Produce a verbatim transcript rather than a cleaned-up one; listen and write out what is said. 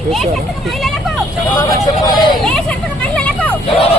మహిళలకు, మహిళలకు.